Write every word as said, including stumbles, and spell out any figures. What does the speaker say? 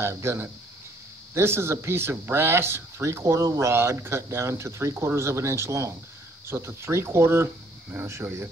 I've done it. This is a piece of brass three-quarter rod cut down to three quarters of an inch long. So it's a three-quarter, I'll show you.